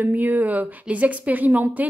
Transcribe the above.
Mieux les expérimenter.